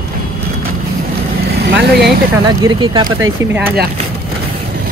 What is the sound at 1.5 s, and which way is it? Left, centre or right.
Vehicle, right.